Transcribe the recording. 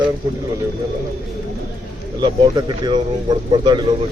ಕೊಟ್ಟಿಲ್ವಲ್ಲ ಇವ್ರಿಗೆಲ್ಲ? ಎಲ್ಲ ಬಾವುಟ ಕಟ್ಟಿರೋರು, ಬಡ್ದಾಡಿರೋರು.